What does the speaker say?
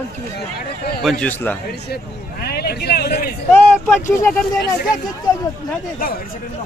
25ला. 25ला कमी. नाही.